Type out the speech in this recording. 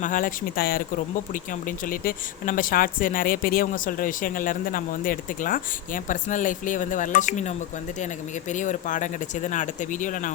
மகாலட்சுமி தாயாருக்கு ரொம்ப பிடிக்கும் அப்படின்னு சொல்லிட்டு நம்ம ஷார்ட்ஸு நிறைய பெரியவங்க சொல்கிற விஷயங்கள்லேருந்து நம்ம வந்து எடுத்துக்கலாம். என் பர்சனல் லைஃப்லேயே வந்து வரலட்சுமி நோம்புக்கு வந்துட்டு எனக்கு மிகப்பெரிய ஒரு பாடம் கிடைச்சது. நான் அடுத்த வீடியோவில் நான்.